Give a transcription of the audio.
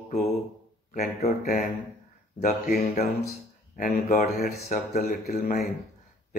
2, Canto 10, The Kingdoms and Godheads of the Little Mind.